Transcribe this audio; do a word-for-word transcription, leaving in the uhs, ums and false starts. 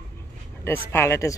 This palette is